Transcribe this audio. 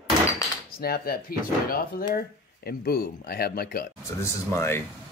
Snap that piece right off of there, and boom, I have my cut. So this is my